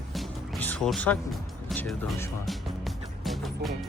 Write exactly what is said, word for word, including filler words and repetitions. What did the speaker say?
Bir sorsak mı? İçeri danışma. Sorun.